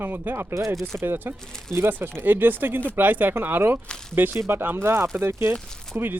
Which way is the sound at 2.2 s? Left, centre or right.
Right.